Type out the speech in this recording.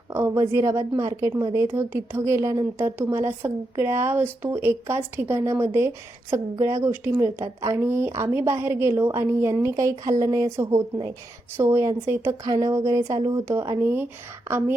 वझिराबाद मार्केटमध्ये. तर तिथं गेल्यानंतर तुम्हाला सगळ्या वस्तू एकाच ठिकाणामध्ये सगळ्या गोष्टी मिळतात. आणि आम्ही बाहेर गेलो आणि यांनी काही खाल्लं नाही असं होत नाही. सो यांचं इथं खाणं वगैरे चालू होतं आणि आम्ही.